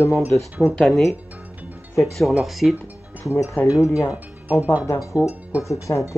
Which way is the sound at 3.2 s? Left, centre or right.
Left.